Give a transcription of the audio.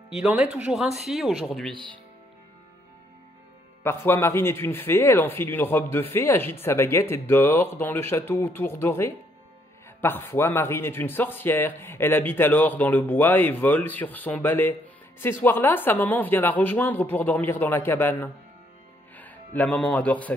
Il en est toujours ainsi aujourd'hui. Parfois Marine est une fée, elle enfile une robe de fée, agite sa baguette et dort dans le château aux tours dorées. Parfois Marine est une sorcière, elle habite alors dans le bois et vole sur son balai. Ces soirs-là, sa maman vient la rejoindre pour dormir dans la cabane. La maman adore sa